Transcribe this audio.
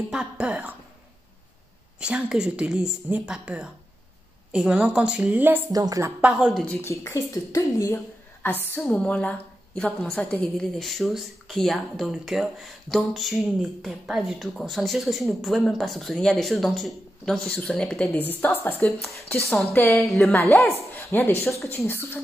Pas peur. Viens que je te lise, n'aie pas peur. Et maintenant, quand tu laisses donc la parole de Dieu qui est Christ te lire, à ce moment-là, il va commencer à te révéler des choses qu'il y a dans le cœur dont tu n'étais pas du tout conscient, des choses que tu ne pouvais même pas soupçonner. Il y a des choses dont tu soupçonnais peut-être l'existence parce que tu sentais le malaise. Mais il y a des choses que tu ne soupçonnais